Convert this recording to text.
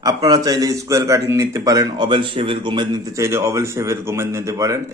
আপনারা চাইলে square cutting নিতে পারেন, ওভেল শেপের গোমেদ নিতে চাইলে ওভেল শেপের গোমেদ নিতে পারেন।